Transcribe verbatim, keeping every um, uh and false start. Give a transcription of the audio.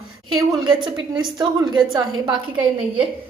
हे हुलग्याचं पीठ नुसतं हुलग्याचं आहे, बाकी काही नाहीये.